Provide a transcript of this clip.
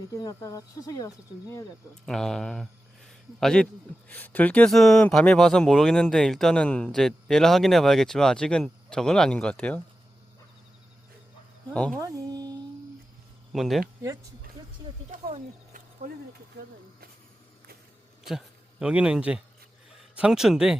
맡겨놨다가 추석에 와서 좀 해야 될 것 같아. 아, 아직 들깨은 밤에 봐서 모르겠는데 일단은 이제 내일 확인해 봐야겠지만 아직은 저건 아닌 것 같아요. 어. 뭐니? 뭔데요? 여치가 조금만 올려드릴게 저는. 여기는 이제 상추인데.